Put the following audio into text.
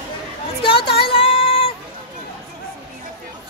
Let's go, Tyler!